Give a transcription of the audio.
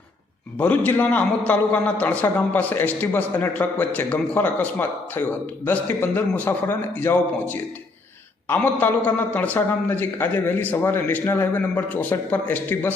ભરૂચ જિલ્લાના આમોદ તાલુકાના તણસા ગામ પાસે એસટી બસ અને ટ્રક વચ્ચે ગમખ્વાર અકસ્માત થયો હતો. 10થી 15 મુસાફરોને ઇજાઓ પહોંચી હતી. આમોદ તાલુકાના તણસા ગામ નજીક આજે વહેલી સવારે national highway number 64 પર એસટી બસ.